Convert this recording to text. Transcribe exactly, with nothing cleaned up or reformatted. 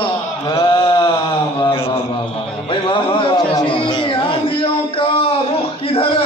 वाह वाह वाह वाह वाह भाई वाह वाह वाह वाह। आंधियों का रुख किधर।